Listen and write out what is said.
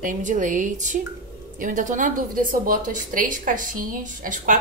Creme de leite. Eu ainda tô na dúvida se eu boto as 3 caixinhas, as 4.